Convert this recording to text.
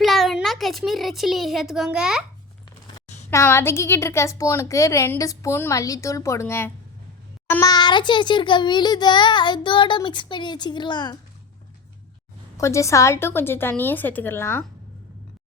வேணுன்னா Kashmir red chilli சேர்த்துக்கோங்க. நான் வதக்கிக்கிட்டு இருக்க ஸ்பூனுக்கு 2 ஸ்பூன் மல்லித்தூள் போடுங்க. நம்ம அரைச்சி வச்சிருக்க விழுதை இதோட மிக்ஸ் பண்ணி வச்சுக்கலாம். கொஞ்சம் சால்ட்டும் கொஞ்சம் தண்ணியும் சேர்த்துக்கலாம்.